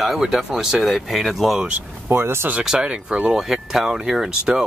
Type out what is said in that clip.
I would definitely say they painted Lowe's. Boy, this is exciting for a little hick town here in Stowe.